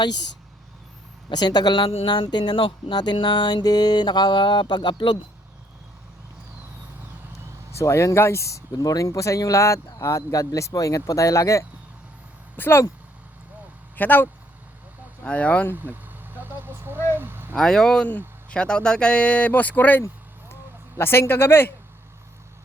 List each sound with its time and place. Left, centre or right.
1.3 s speech: left
7.7 s speech: left
12.5 s speech: left
13.9 s speech: left
15.7 s vehicle: right
17.2 s a sound: right
17.5 s speech: centre; by 21.7 s left